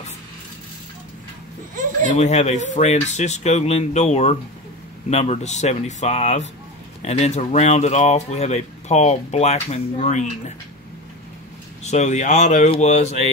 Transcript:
Then we have a Francisco Lindor, numbered to 75. And then to round it off, we have a Paul Blackmon green. So the auto was a